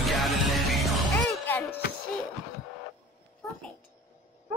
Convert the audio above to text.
I can see. Perfect.